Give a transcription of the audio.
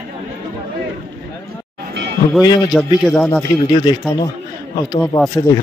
और भाई मैं जब भी केदारनाथ की वीडियो देखता हूँ ना, अब तो मैं पास से देख।